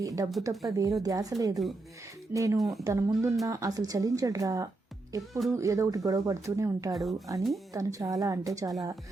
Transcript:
డబ్బు తప్ప వేరే ధ్యాస లేదు. నేను తన ముందున్న అసలు చలించడురా, ఎప్పుడు ఏదో ఒకటి గొడవ పడుతూనే ఉంటాడు అని తను చాలా అంటే చాలా.